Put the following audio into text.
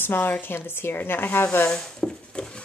Smaller canvas here. Now I have a